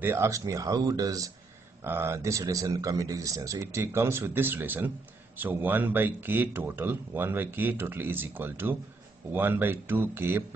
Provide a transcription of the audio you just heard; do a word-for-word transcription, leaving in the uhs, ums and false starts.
They asked me how does uh, this relation come into existence. So it comes with this relation. So one by k total, one by k total is equal to one by two k.